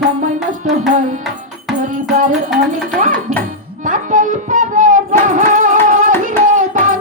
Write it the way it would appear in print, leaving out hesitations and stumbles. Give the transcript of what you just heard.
সময় নষ্ট হয়, পরিবারের অনেক কাজ তাতেই পরে। রে।